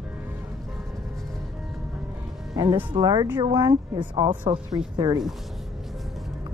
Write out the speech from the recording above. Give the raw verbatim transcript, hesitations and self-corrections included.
And this larger one is also three thirty.